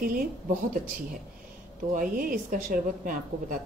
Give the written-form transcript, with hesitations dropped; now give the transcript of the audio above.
के लिए बहुत अच्छी है। तो आइए इसका शरबत मैं आपको बताती।